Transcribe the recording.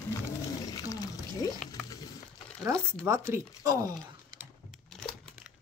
Окей. Раз, два, три. О!